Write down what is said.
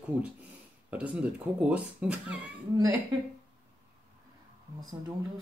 Gut. Was ist denn das? Kokos? Nee. Du musst eine dunkle.